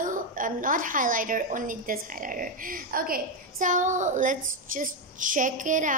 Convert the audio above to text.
Not highlighter, only this highlighter. Okay, so let's just check it out.